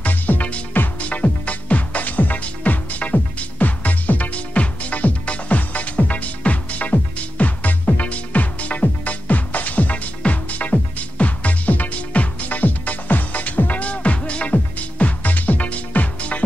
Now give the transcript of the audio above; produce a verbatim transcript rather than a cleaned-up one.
(no speech)